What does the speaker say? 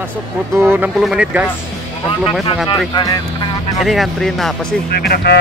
Masuk butuh 60 menit guys. 60 menit mengantri. Ini ngantriin apa sih?